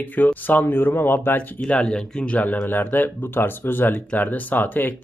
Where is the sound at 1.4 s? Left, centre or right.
Left.